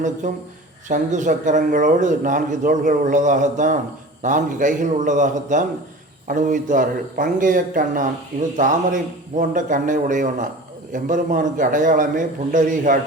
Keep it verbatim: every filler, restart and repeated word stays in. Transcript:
சங்கு சக்கரங்களோடு நான்கு தோள்கள் உள்ளதாகத்தான், நான்கு கைகள் உள்ளதாகத்தான் அனுபவித்தார்கள். பங்கைய கண்ணான், இது தாமரை போன்ற கண்ணை உடையவனா. எம்பெருமானுக்கு அடையாளமே புண்டரீகாட்சி.